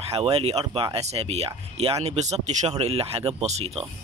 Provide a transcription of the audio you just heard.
حوالي 4 أسابيع، يعني بالظبط شهر إلا حاجات بسيطة.